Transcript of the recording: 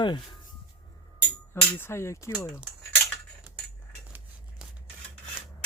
여기 사이에 끼워요.